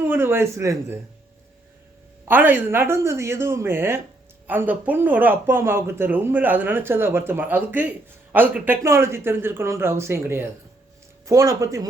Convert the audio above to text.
13 வயசுலேருந்து. ஆனால் இது நடந்தது எதுவுமே அந்த பொண்ணோட அப்பா அம்மாவுக்கு தெரியல. உண்மையில் அது நினச்சதான் வருத்தமாக. அதுக்கு டெக்னாலஜி தெரிஞ்சிருக்கணுன்ற அவசியம் கிடையாது. ஃபோனை பற்றி.